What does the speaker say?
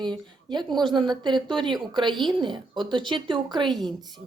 Як можна на території України оточити українців?